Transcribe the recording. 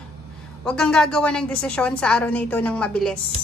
Huwag kang gagawa ng desisyon sa araw na ito ng mabilis.